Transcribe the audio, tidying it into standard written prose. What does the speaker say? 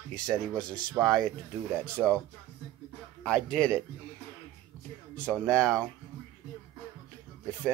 He said he was inspired to do that. So I did it. So now the